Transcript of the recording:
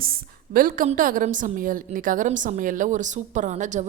Welcome to Agaram சமையல். இன்றைக்கி அகரம் சமையலில் ஒரு சூப்பரான.